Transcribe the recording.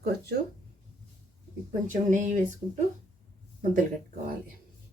కొంచెం నెయ్యి వేసుకుంటూ ముద్దలు కట్టుకోవాలి.